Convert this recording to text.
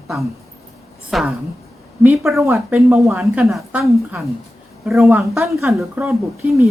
ต่ำ 3. มีประวัติเป็นเบาหวานขณะตั้งครรภ์ระหว่างตั้งครรภ์หรือคลอดบุตรที่มี